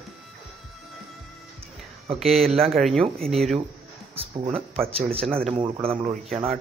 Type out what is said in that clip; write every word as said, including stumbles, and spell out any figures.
Okay, എല്ലാം കഴിഞ്ഞു. ഇനിയൊരു സ്പൂണ് പച്ച വെളിച്ചെണ്ണ അതിന്റെ മുകളിൽ കൂടെ നമ്മൾ ഒഴിക്കുകയാണ്.